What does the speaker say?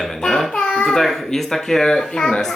Nie? I to tak jest takie inne.